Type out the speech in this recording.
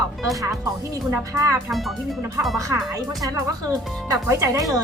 หาของที่มีคุณภาพทำของที่มีคุณภาพออกมาขาย เพราะฉะนั้นเราก็คือแบบไว้ใจได้เลย